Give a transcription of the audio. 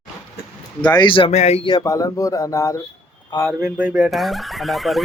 Guys, અમે આવી ગયા પાલનપુર અને અરવિંદભાઈ બેઠા અને આ.